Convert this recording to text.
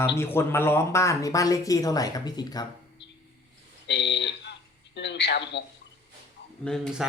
มีคนมาล้อมบ้านในบ้านเลขที่เท่าไหร่ครับพี่สิทธิ์ครับ 136 1